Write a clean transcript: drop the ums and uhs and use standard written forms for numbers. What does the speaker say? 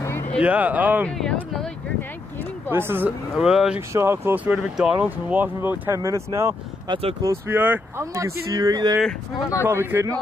Yeah, You have another Your Nan gaming vlog. This is, well, as you can show how close we are to McDonald's. We've been walking for about 10 minutes now. That's how close we are. You can see right there. Probably couldn't.